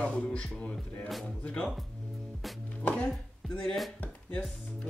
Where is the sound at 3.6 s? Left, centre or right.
Centre.